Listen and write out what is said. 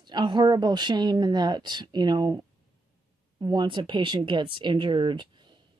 A horrible shame that, you know, once a patient gets injured,